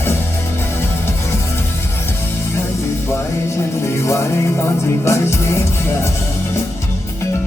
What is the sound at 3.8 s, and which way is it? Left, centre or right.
Music, left.